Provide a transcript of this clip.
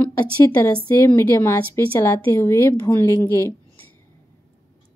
अच्छी तरह से मीडियम आंच पे चलाते हुए भून लेंगे।